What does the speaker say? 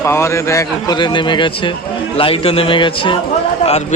পাওয়ারের র্যাক উপরে নেমে গেছে, লাইটও নেমে গেছে। আর।